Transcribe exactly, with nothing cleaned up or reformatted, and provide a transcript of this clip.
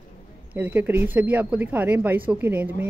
ये देखिए, करीब से भी आपको दिखा रहे हैं, बाईस सौ की रेंज में।